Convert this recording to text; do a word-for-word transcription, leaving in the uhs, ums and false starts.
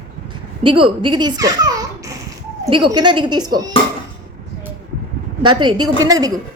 దిగు, దిగు, తీసుకో. దిగు, కింద దిగు, తీసుకో. దాత్రి, దిగు, కిందకి దిగు.